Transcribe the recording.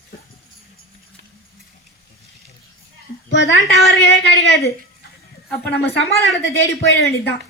இப்போதான் டவரே கிடைக்காது. அப்ப நம்ம சமாதானத்தை தேடி போயிட வேண்டியதுதான்.